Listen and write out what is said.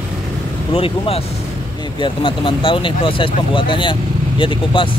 10.000 Mas. Ini biar teman-teman tahu nih proses pembuatannya. Ya dikupas.